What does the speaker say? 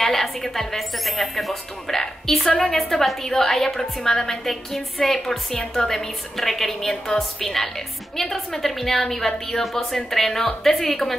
Así que tal vez te tengas que acostumbrar. Y solo en este batido hay aproximadamente 15% de mis requerimientos finales. Mientras me terminaba mi batido post-entreno, decidí comenzar